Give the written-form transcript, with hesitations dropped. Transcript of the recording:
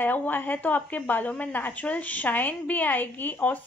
हुआ है तो आपके बालों में नेचुरल शाइन भी आएगी और।